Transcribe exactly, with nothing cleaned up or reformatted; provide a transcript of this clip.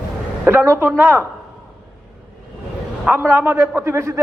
এটা নতুন না। আমরা আমাদের প্রতিবেশীদের।